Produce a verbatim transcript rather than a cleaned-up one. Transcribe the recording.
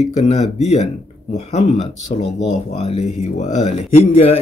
Kenabian Muhammad Shallallahu Alaihi Wasallam. Hingga